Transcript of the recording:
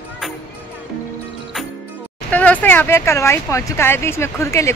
तो दोस्तों यहाँ पे कलवाई पहुँच चुका है, बीच में खुद के लिए।